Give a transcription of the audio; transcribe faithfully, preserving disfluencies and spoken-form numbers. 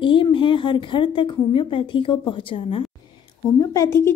M है हर घर तक होम्योपैथी को पहुंचाना। होम्योपैथी की।